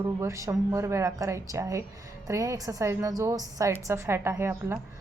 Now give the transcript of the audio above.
बरोबर 100 वेळा करायची आहे. तर या एक्सरसाइजनं जो साईडचा फॅट आहे आपला.